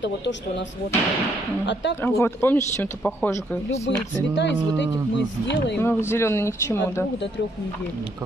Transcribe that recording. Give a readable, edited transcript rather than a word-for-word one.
Это вот то, что у нас вот. А так вот, помнишь, чем-то похоже? Как любые цвета из вот этих мы сделаем. Ну, зеленый ни к чему, да. от 2 до 3 недель.